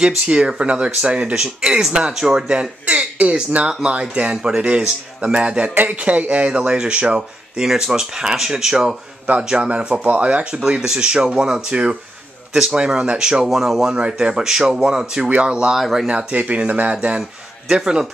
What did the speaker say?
Gibbs here for another exciting edition. It is not your den, it is not my den, but it is the Mad Den, aka The Lazer Show, the internet's most passionate show about John Madden football. I actually believe this is show 102. Disclaimer on that show 101 right there, but show 102, we are live right now taping in the Mad Den. Different